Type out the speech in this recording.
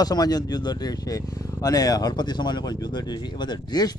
સમાજનો જુદો ડ્રેસ છે અને હળપતિ સમાજનો પણ જુદો ડ્રેસ છે. એ બધા ડ્રેસ.